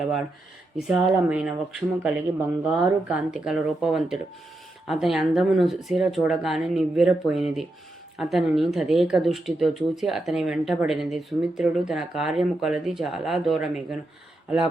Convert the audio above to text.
గలవాడు. విశాలమైన వక్షము కలిగి బంగారు కాంతి గల రూపవంతుడు. అతని అందమును సుశీల చూడగానే నివ్వెరపోయినది. అతనిని తదేక దృష్టితో చూసి అతని వెంటబడినది. సుమిత్రుడు తన కార్యము కొలది చాలా దూరమెగెను. అలా.